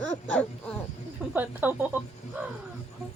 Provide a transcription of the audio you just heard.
Yung mata mo.